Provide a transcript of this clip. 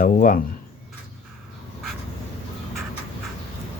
Lawang.